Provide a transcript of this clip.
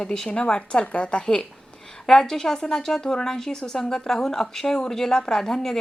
दिशेनं वाटचाल करत आहे. राज्य शासनाच्या धोरणांशी सुसंगत राहून अक्षय ऊर्जेला प्राधान्य.